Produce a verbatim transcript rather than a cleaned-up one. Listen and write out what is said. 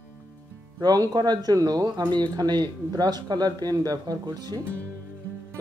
রং করার জন্য আমি এখানে brush colour pen ব্যবহার করছি।